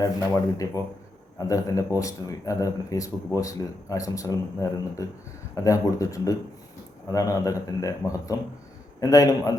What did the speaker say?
Award കിട്ടിയപ്പോൾ അദ്ദേഹത്തിന്റെ പോസ്റ്റിൽ, അദ്ദേഹത്തിന്റെ ഫേസ്ബുക്ക് പോസ്റ്റിൽ ആശംസകൾ നേർന്നിട്ട് അദ്ദേഹം കൊടുത്തിട്ടുണ്ട്. അതാണ് അദ്ദേഹത്തിന്റെ മഹത്വം. എന്തായാലും.